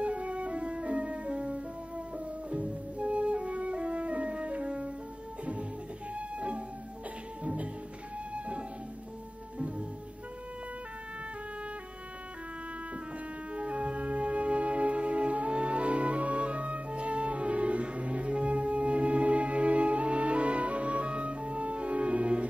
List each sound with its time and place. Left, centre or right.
0.0 s music: right
13.6 s music: right